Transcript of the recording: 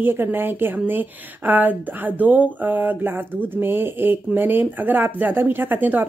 ये करना है कि हमने 2 ग्लास दूध में एक, मैंने, अगर आप ज़्यादा मीठा खाते हैं तो आप